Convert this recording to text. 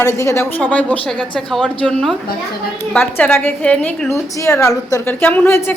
আর এদিকে দেখো সবাই বসে গেছে খাওয়ার জন্য। বাচ্চার আগে খেয়ে নিক লুচি আর আলুর তরকারি। কেমন হয়েছে?